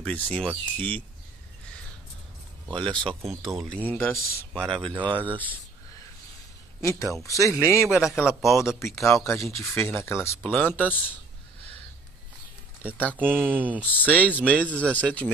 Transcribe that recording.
Bebezinho aqui. Olha só como estão lindas, maravilhosas. Então, vocês lembram daquela poda apical que a gente fez naquelas plantas? Já tá com 6 meses a 7 meses.